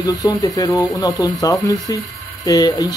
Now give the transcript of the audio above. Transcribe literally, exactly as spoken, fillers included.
جلسوں تے فیر اوہ اوہناں توں انصاف ملسی تے۔